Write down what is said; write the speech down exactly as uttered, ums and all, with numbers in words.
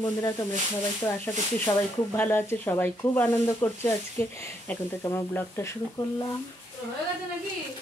বন্ধুরা, তোমরা সবাই তো আশা করছি সবাই খুব ভালো আছে, সবাই খুব আনন্দ করছে আজকে। এখন থেকে আমার ব্লগটা শুরু করলাম। হয়ে গেছে নাকি?